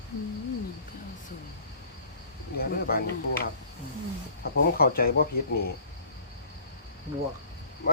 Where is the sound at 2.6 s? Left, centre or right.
Left.